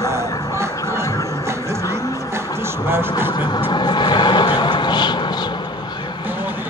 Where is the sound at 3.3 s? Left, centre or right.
Left.